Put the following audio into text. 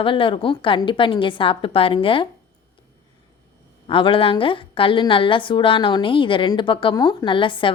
லெவலில் இருக்கும். கண்டிப்பாக நீங்கள் சாப்பிட்டு பாருங்கள். அவ்வளோதாங்க. கல் நல்லா சூடானவுடனே இதை ரெண்டு பக்கமும் நல்லா.